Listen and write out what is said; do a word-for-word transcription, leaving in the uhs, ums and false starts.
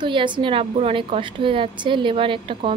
তো ইয়াসিনের আব্বুর অনেক কষ্ট হয়ে যাচ্ছে, লেবার একটা কম।